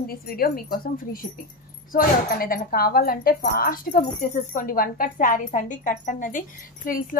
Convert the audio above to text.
This video మీకోసం free shipping. So ఎవరికైనా ఏదైనా కావాలంటే ఫాస్ట్గా బుక్ చేసేసుకోండి. వన్ కట్ శారీస్ అండి. కట్ అన్నది ఫ్రిల్స్లో.